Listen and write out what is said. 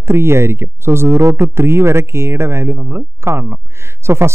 3 ആയിരിക്കും. So 0 to 3 വരെ കെയുടെ വാല്യൂ നമ്മൾ കാണണം. So first